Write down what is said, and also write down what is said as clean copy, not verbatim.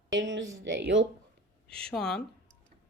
Elimizde yok. Şu an.